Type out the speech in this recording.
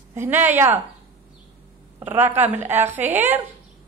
هنايا الرقم الأخير.